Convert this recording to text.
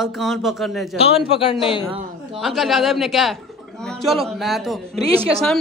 कान पकड़ने चाहिए। कान पकड़ने। हाँ, अंकल यादव ने क्या है? चलो मैं तो रीछ के सामने।